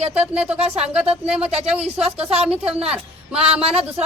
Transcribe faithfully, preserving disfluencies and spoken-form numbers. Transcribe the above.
येतच नाही, तो काय सांगतच नाही. मग त्याच्यावर विश्वास कसा आम्ही ठेवणार? मग आम्हाला दुसरा.